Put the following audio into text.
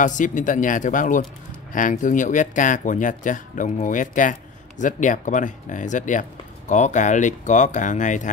Ship đến tận nhà cho bác luôn. Hàng thương hiệu SK của Nhật chứ, đồng hồ SK rất đẹp các bác này. Đấy, rất đẹp. Có cả lịch, có cả ngày tháng.